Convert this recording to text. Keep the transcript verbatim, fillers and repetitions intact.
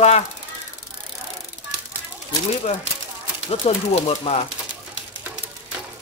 Xuống líp đây, rất trơn tru và mượt mà.